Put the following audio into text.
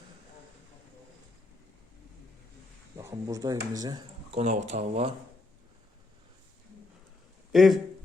Baxın, burada evimizin qonaq otağı var. Ev.